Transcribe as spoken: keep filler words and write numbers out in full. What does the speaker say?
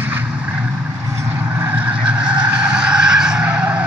(no speech)